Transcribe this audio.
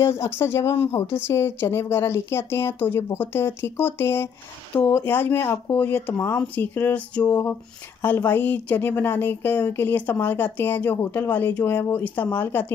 अक्सर जब हम होटल से चने वगैरह लेके आते हैं तो ये बहुत थिक होते हैं। तो आज मैं आपको ये तमाम सीक्रेट्स जो हलवाई चने बनाने के लिए इस्तेमाल करते हैं, जो होटल वाले जो हैं वो इस्तेमाल करते हैं।